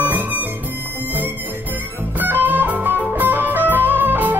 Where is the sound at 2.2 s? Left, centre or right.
Right.